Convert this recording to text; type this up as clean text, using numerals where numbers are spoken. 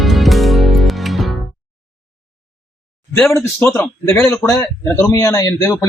தேவனுக்கு ஸ்தோத்திரம். இந்த வேளையில கூட எனக்கு அருமையான என் தேவ.